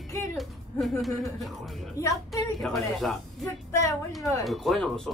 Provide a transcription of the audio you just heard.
ける。やってみてこれ。絶対面白い。こういうのもそう。